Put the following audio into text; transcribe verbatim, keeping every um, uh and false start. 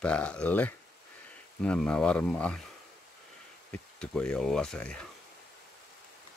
Päälle. Nämä varmaan. Vittu kun ei ole laseja.